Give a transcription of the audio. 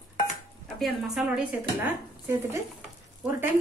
அப்படியே அந்த மசாலோடய சேர்த்துக்கலாம். சேர்த்துட்டு ஒரு டைம்.